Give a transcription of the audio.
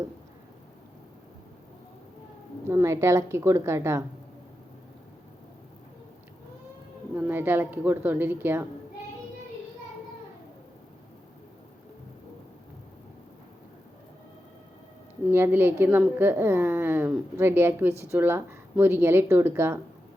നന്നായിട്ട് ഇളക്കി കൊടുക്കാം കേട്ടോ. നന്നായിട്ട് ഇളക്കി കൊടുത്തോണ്ടിരിക്കുക. ഇനി അതിലേക്ക് നമുക്ക് റെഡിയാക്കി വെച്ചിട്ടുള്ള മുരിങ്ങയില ഇട്ട് കൊടുക്കുക.